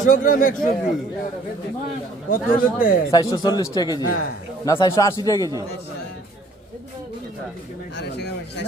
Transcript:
100 গ্রাম 120। কত হলো? 440 টাকা কেজি না, 480 টাকা কেজি।